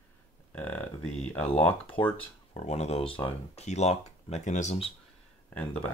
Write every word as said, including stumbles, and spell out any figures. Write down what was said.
Uh, the uh, lock port for one of those uh, key lock mechanisms, and the back.